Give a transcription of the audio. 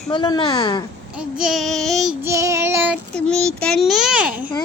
বলো না। যে হলো তুমি এটা নিয়ে।